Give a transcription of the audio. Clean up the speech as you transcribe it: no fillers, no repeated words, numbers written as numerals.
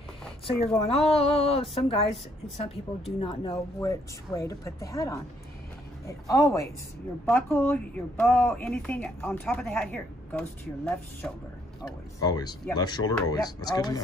So you're going, oh, some guys and some people do not know which way to put the hat on. It always, your buckle, your bow, anything on top of the hat here goes to your left shoulder, always. Always. Yep. Left shoulder, always. Yep. That's good to know.